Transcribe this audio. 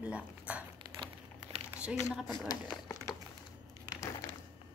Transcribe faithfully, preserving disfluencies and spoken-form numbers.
Black. So, yun, nakapag-order.